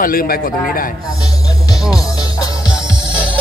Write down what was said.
ลืมไปกดตรงนี้ได้